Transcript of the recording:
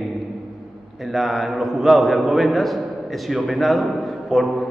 En los juzgados de Alcobendas he sido penado por